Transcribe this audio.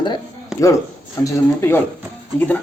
ಅಂದರೆ 7, ಅಂಶ ಬಂದ್ಬಿಟ್ಟು 7. ಈಗ ಇದನ್ನು.